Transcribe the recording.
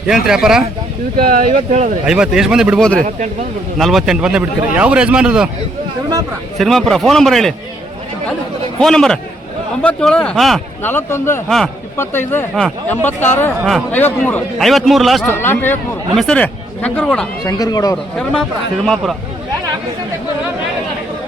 ಏನಂತ್ರಿ ವ್ಯಾಪಾರ? ಇದಕ್ಕೆ 50 ಹೇಳದ್ರಿ. 50. ಎಷ್ಟು ಬಂದು ಬಿಡ್ಬೋದು ರೀ? 48 ಬಂದು ಬಿಡ್ತೀರಿ. ಯಾವ ಯಜಮಾನ್ರದು? ಸಿರ್ಮಾಪುರ. ಫೋನ್ ನಂಬರ್ ಹೇಳಿ, ಫೋನ್ ನಂಬರ್. 97 41 25 86 53. 53 ಲಾಸ್ಟ್. ಲಾಸ್ಟ್ 53. ನಿಮ್ಮ ಹೆಸರು? ಶಂಕರಗೌಡ. ಶಂಕರಗೌಡ ಅವರು. ಶಿರ್ಮಾಪುರ. ಸಿರ್ಮಾಪುರ.